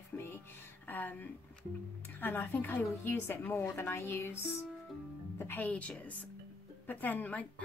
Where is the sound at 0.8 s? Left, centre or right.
Left.